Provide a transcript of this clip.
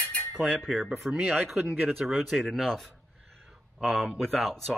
clamp here. But for me, I couldn't get it to rotate enough without. So